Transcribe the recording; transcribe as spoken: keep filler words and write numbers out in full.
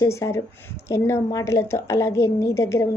చేశారు ఎన్నో మాటలతో. అలాగే నీ దగ్గర.